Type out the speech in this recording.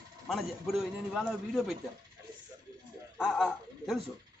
ఇప్పుడు నేను ఇవాళ వీడియో పెట్టాను, తెలుసు.